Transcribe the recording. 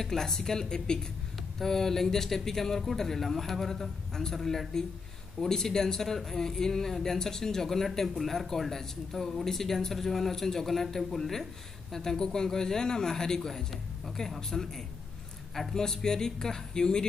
Classical epic. ତ ଲେଙ୍ଗଦିଏଷ୍ଟ epic ଆମର କେଉଁଟା ରହିଲା? ମହାଭାରତ। ଆନ୍ସର ରହିଲା D. Odissi dancers in Jagannath temple are called as. ତ ଓଡ଼ିଶୀ ଡ୍ୟାନ୍ସର ଯେଉଁମାନେ ଅଛନ୍ତି ଜଗନ୍ନାଥ ଟେମ୍ପୁଲରେ, ତାଙ୍କୁ କ'ଣ କୁହାଯାଏ ନା ମାହାରୀ କୁହାଯାଏ। Okay, option A. Atmospheric humidity.